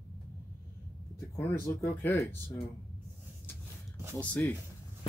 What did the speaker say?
But the corners look okay, so we'll see.